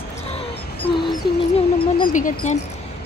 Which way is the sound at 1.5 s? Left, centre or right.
Left.